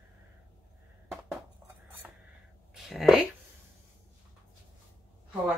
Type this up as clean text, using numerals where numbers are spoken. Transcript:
Okay. Oh, I